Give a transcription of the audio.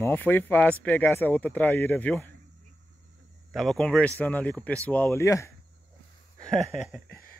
Não foi fácil pegar essa outra traíra, viu? Tava conversando ali com o pessoal ali, ó.